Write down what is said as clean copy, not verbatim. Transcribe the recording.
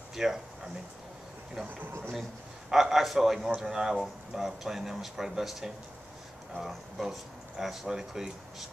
Yeah, I mean, I felt like Northern Iowa playing them was probably the best team, both athletically,